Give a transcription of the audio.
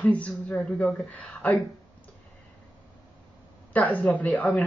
Red, we got. That is lovely. I mean,